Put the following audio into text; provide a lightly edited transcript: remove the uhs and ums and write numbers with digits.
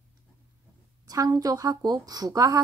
창조하고 부과하기.